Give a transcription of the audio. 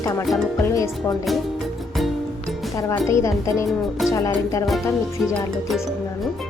టమాటా ముక్కలను వేసుకోండి. తర్వాత ఇదంతా నేను చల్లారిన తర్వాత మిక్సీ జార్లో తీసుకున్నాను.